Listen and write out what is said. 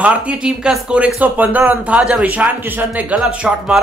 भारतीय टीम का score 115 run था जब ईशान किशन ने गलत शॉट मारा।